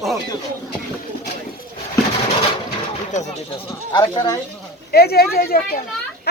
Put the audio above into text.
দিতেছে, দিতেছে। আরেকটা নাই। এই যে, এই যে, এই যে একটা।